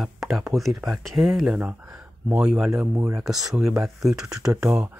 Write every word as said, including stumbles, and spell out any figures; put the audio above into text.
တာဖိုတိတပါခဲလနော်မောရွာလမူရာကဆိုဘသူထထတော်။